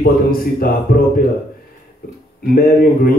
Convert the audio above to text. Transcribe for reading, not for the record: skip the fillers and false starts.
Podemos citar a própria Marion Green.